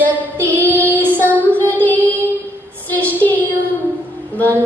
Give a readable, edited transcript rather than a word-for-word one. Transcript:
ശക്തി സംഹൃതി സൃഷ്ടിയും.